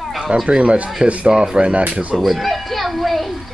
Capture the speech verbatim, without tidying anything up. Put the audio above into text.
I'm pretty much pissed off right now because of what